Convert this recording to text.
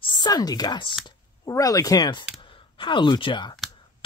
Sandygast, Relicanth, Hawlucha,